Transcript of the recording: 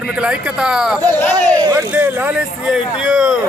కార్మికుల ఐక్యత వర్ధిల్లాలి సిఐటియు.